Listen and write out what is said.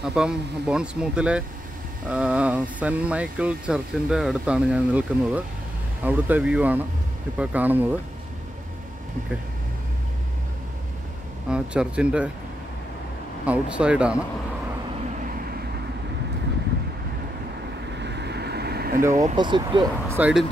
അപ്പം ബോൺസ്മൂത്തിലെ cent Michael ചർച്ചിന്റെ അടുത്താണ് ഞാൻ നിൽക്കുന്നത്. അവിടുത്തെ വ്യൂ ആണ് ഇപ്പോൾ കാണുന്നത്. ഓക്കെ, ആ ചർച്ചിന്റെ ഔട്ട് സൈഡാണ്. എന്റെ ഓപ്പോസിറ്റ് സൈഡും.